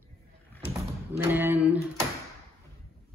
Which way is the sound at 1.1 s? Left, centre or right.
Centre.